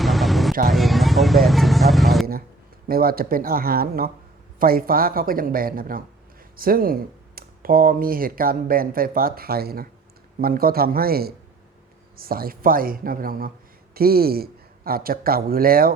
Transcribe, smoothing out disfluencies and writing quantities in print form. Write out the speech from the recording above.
ทางกัมพูชาเองนะเขาแบนสินค้าไทยนะไม่ว่าจะเป็นอาหารเนาะไฟฟ้าเขาก็ยังแบนนะพี่น้อง ซึ่ง พอมีเหตุการณ์แบนไฟฟ้าไทยนะ มันก็ทำให้ สายไฟนะพี่น้องเนาะที่อาจจะเก่าอยู่แล้ว